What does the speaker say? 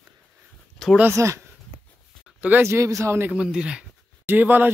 थोड़ा सा। तो गाइस ये भी सामने एक मंदिर है, ये वाला।